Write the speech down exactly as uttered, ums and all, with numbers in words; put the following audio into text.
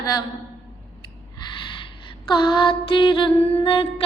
കാത്തിരുന്ന്.